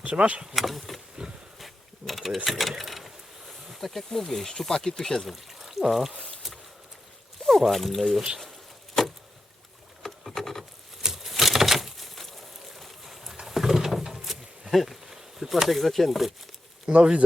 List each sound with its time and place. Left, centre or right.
0.1 s speech: right
0.5 s speech: centre
1.5 s sewing machine: centre
3.7 s speech: centre
5.3 s a sound: centre
7.4 s speech: centre
10.0 s boat: centre
10.6 s a sound: centre
15.0 s speech: centre
16.9 s speech: right